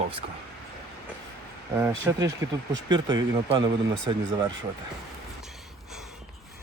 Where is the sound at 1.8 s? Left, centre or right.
Centre.